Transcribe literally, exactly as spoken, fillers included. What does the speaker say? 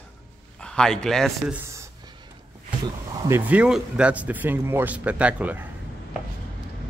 High glasses. The view, that's the thing more spectacular.